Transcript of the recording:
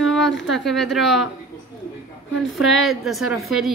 Volta che vedrò quel freddo sarò felice.